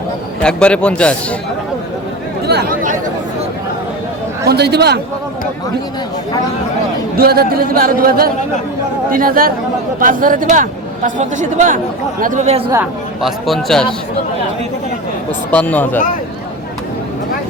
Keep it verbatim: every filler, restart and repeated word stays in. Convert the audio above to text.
একবারে পঞ্চাশ। দিবা পঞ্চাশ দিবা, দু হাজার দিলে দিবা, আরো দু হাজার, তিন হাজার, পাঁচ হাজারে দিবা, পাঁচ পঞ্চাশে দিবা, না দিবা বেচবা। পাঁচ পঞ্চাশ, পঁচপান্ন হাজার।